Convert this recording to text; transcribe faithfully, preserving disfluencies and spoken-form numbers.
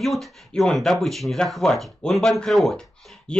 И он добычи не захватит, он банкрот.